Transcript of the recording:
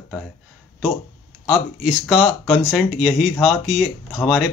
है। तो अब इसका कंसेंट यही था कि ये हमारे।